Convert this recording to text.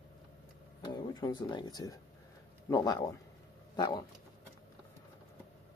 Which one's the negative? Not that one. That one.